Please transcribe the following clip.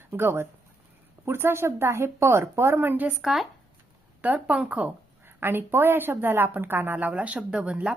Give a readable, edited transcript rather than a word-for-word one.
गवत. पुढचा शब्द आहे पर. पर म्हणजेच काय तर पंख. आणि प या शब्दाला आपण काना लावला, शब्द बनला.